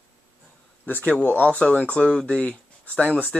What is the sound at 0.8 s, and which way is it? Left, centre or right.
Speech, left.